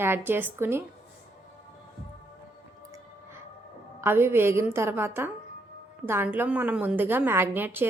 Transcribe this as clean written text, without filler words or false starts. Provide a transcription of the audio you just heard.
Add చేసుకుని అవి వేగిన తర్వాత దాంట్లో మనం ముందుగా మ్యాగ్నేట్.